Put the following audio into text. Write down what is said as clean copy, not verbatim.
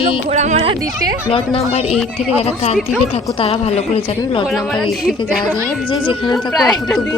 ঘোড়ামারা দ্বীপে। Lot number 8 থেকে যারা কাকদ্বীপে থাকো তারা ভালো করে জানো, লট নাম্বার 8 থেকে যাওয়া যায়। যে যেখানে থাকো এখন তো।